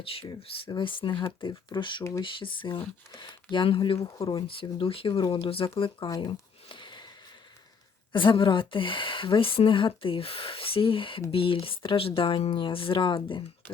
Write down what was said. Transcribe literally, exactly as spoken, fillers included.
Весь негатив, прошу вищі сили, янголів-охоронців, духів роду, закликаю забрати весь негатив, всі біль, страждання, зради.